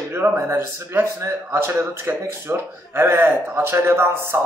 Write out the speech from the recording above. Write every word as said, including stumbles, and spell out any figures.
Giriyor ama enerjisini bir hepsini Açelya'da tüketmek istiyor. Evet, Açelya'dan sağ.